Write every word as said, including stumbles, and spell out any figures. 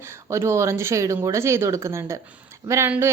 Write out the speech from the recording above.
ഒരു ഓറഞ്ച് ഷെയ്ഡും കൂടെ ചെയ്ത് കൊടുക്കുന്നുണ്ട്. അപ്പോൾ രണ്ടും.